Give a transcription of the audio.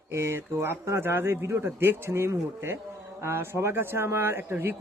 তো আপনারা যারা যে ভিডিওটা দেখছেন এই মুহূর্তে, সবার কাছে আমার একটা।